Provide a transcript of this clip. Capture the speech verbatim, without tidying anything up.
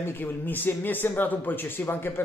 Amichevoli mi, mi è sembrato un po' eccessivo, anche perché.